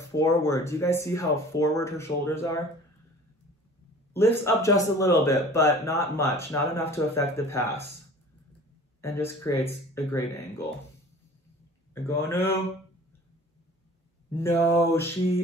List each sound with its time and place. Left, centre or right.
0.1 s speech: centre
4.1 s speech: centre
9.0 s speech: centre
11.9 s speech: centre
14.3 s speech: centre